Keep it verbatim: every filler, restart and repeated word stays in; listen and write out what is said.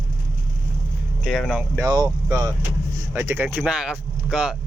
โอเคครับพี่น้องเดี๋ยวก็ ไว้เจอกันคลิปหน้าครับ ก็